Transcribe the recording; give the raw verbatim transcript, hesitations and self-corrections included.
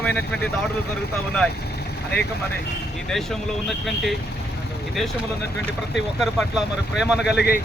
అనేకమైనటువంటి దాడులు జరుగుతూ ఉన్నాయి. అనేక మరి ఈ దేశంలో ఉన్నటువంటి ఈ దేశంలో ఉన్నటువంటి ప్రతి ఒక్కరి పట్ల మరి ప్రేమను కలిగి.